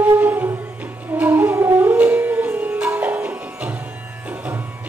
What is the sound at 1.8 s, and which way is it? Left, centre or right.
Music, right.